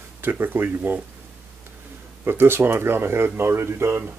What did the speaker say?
Typically you won't. But this one I've gone ahead and already done.